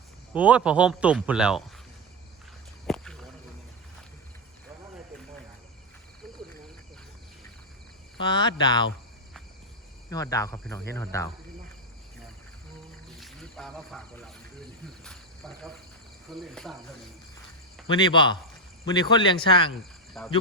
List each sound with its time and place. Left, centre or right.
0.3 s speech: centre
2.8 s walk: centre
8.2 s cricket: centre
10.1 s cricket: centre
13.1 s speech: centre
15.0 s cricket: centre
16.3 s speech: centre
17.9 s cricket: centre
20.1 s speech: centre